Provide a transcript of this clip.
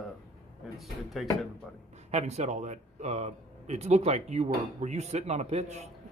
It takes everybody. Having said all that, it looked like you were you sitting on a pitch?